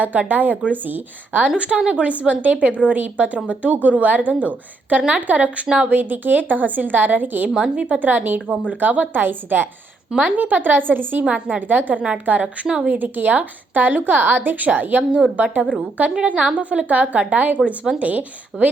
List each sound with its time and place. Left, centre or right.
0.0 s a woman's voice: right
1.5 s a woman's voice: right
5.6 s a woman's voice: centre
5.9 s a woman's voice: right
7.5 s a woman's voice: centre
7.9 s a woman's voice: right
10.1 s a woman's voice: right
11.2 s a woman's voice: right
11.7 s a woman's voice: right